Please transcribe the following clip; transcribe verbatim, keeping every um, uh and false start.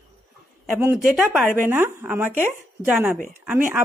এবং যেটা পারবে না আমাকে জানাবে, আমি।